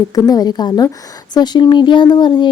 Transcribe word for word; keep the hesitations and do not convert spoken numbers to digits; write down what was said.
നിൽക്കുന്നവർ. കാരണം social media എന്ന് പറഞ്ഞു.